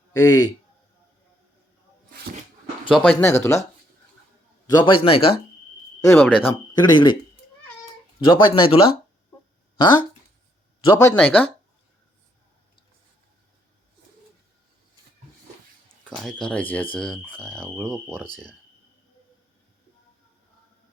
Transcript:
ए, झोपायचं नाही का तुला? झोपायचं नाही का? ए बाबड्या, थांब, इकडे इकडे. झोपायचं नाही तुला? हां, झोपायचं नाही का? काय करायचं याचं? काय अवघड हो पोराचं.